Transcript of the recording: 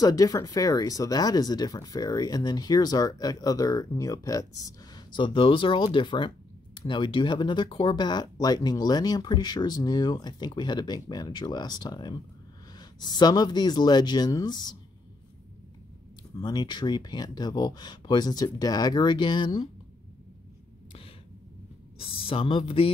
A different fairy, so that is a different fairy. And then here's our other Neopets. So those are all different. Now we do have another Corbat. Lightning Lenny, I'm pretty sure, is new. I think we had a bank manager last time. Some of these legends. Money Tree, Pant Devil, Poison Tip Dagger again. Some of these.